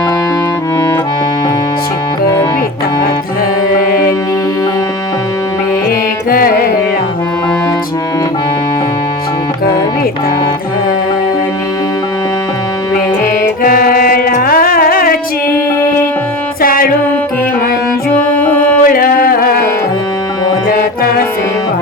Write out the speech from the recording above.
शिकविता धनी वेगळाची, शिकविता धनी वेगळाची, साळुंकी मंजूळ बोलत.